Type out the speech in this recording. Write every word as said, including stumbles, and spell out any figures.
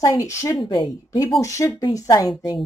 Saying it shouldn't be. People should be saying things.